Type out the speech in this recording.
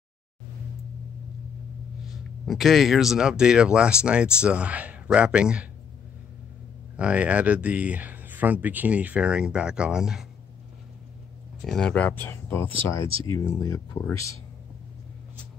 Okay, here's an update of last night's wrapping. I added the front bikini fairing back on, and I wrapped both sides evenly, of course.